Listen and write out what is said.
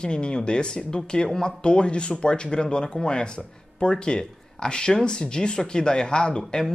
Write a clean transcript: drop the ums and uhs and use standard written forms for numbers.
Pequenininho desse do que uma torre de suporte grandona como essa. Por quê? A chance disso aqui dar errado é